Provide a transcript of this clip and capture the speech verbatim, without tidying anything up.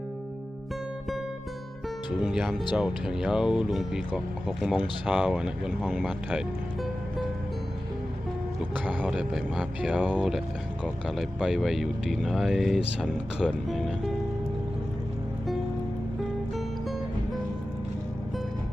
สูงยามเจ้าแทงเย้าลุงปีก็หกโมงเช้าอ่ะนะบนห้องมาไทย ลูกค้าเขาได้ไปมาเพียวแหละก็กะเลยไปไว้อยู่ที่ไหนสันเขื่อนนี่นะ